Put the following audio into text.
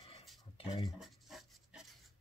Okay.